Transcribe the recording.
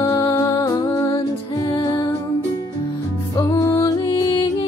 Help falling.